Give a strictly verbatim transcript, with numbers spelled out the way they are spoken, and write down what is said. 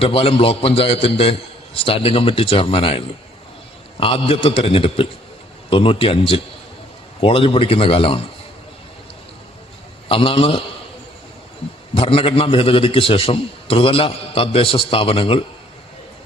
Ottapalam block പഞ്ചായത്തിന്റെ standing committee ചെയർമാനായിരുന്നു. ആദ്യത്തെ തെരഞ്ഞെടുപ്പിൽ തൊണ്ണൂറ്റി അഞ്ചിൽ കോളേജിൽ പഠിക്കുന്ന കാലമാണ്. അന്നാണ് ഭരണഘടനാ ഭേദഗതിക്ക് ശേഷം ത്രിതല തദ്ദേശ സ്ഥാപനങ്ങൾ.